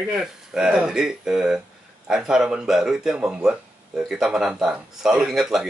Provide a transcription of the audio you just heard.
Nah, jadi environment baru itu yang membuat kita menantang. Selalu ingatlah.